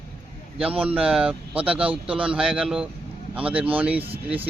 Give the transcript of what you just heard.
যেমন পতাকা উত্তোলন হয়ে গেল আমাদের মনীষ ঋষি।